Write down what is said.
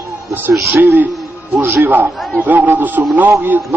Da se živi, uživa. U Beogradu su mnogi.